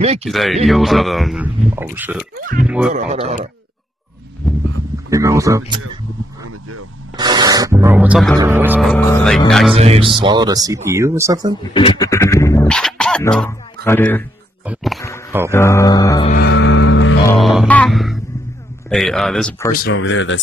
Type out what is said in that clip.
Mickey. He's like, yo, what's up? Oh shit. Hold on. Hey man, what's up? Bro, what's up with your voice, bro? Like, accidentally swallowed a CPU or something? No, I didn't. Oh. Hey, there's a person over there that's